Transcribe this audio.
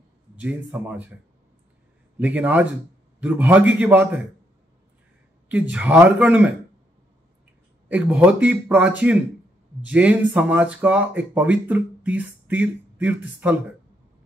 जैन समाज है। लेकिन आज दुर्भाग्य की बात है कि झारखंड में एक बहुत ही प्राचीन जैन समाज का एक पवित्र तीर्थ स्थल है।